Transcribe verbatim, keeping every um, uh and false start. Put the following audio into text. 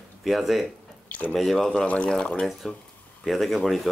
Fíjate que me he llevado toda la mañana con esto. Fíjate qué bonito.